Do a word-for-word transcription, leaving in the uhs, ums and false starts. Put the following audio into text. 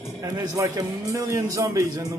And there's like a million zombies, and the